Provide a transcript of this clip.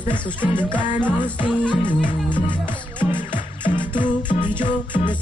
Besos que nunca nos dimos. Tú y yo.